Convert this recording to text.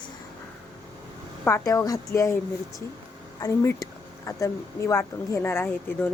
पाट्यावर घातली आहे मिरची आणि मीठ. आता मी वाटून घेणार आहे ते दोन्ही.